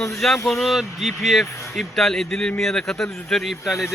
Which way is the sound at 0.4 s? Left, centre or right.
Centre.